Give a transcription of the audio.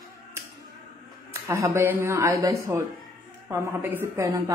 Hahabayan nyo ng iodized salt para makapag-isip kayo ng